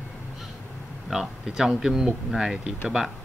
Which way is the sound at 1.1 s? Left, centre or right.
Centre.